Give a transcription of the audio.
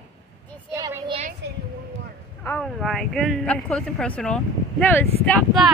Do you see my hand? Oh my goodness. Up close and personal. No, stop that.